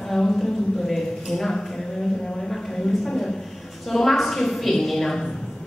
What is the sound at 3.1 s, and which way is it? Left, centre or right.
A woman's voice, centre.